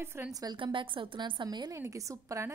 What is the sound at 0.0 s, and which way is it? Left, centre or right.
Speech, right.